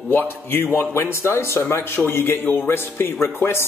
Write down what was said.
What You Want Wednesday, so make sure you get your recipe requests.